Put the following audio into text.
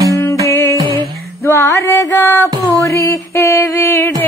ദ്വാരകാപുരി എവിടെ?